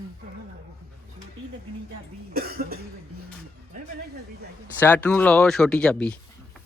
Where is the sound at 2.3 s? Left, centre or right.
Right.